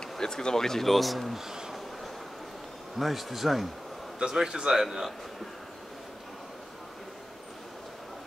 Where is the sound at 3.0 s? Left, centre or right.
Centre.